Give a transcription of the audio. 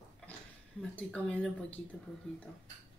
Me estoy comiendo poquito a poquito.